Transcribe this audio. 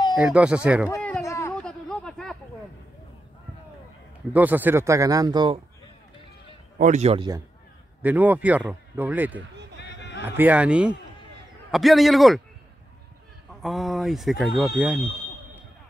El 2-0. 2-0 está ganando Old Georgian. De nuevo Fierro, doblete. Apiani. Apiani y el gol. Ay, se cayó Apiani.